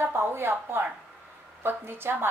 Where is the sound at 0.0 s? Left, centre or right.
Right.